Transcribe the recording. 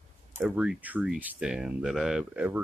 Every tree stand that I have ever